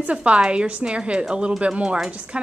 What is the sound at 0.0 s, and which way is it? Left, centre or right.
A woman's voice, right.